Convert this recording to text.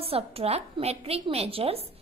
Subtract metric measures.